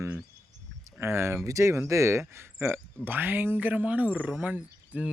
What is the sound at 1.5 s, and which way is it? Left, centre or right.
Speech, right.